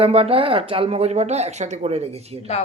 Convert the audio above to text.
বাটা আর চালমগজ বাটা একসাথে করে রেখেছি এটা।